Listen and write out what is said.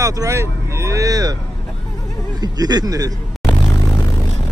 Right? Yeah. Goodness.